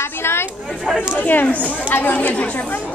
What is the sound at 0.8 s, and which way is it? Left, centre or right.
Speech, centre.